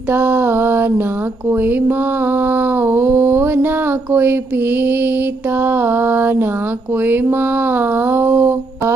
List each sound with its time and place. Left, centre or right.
0.1 s mantra: right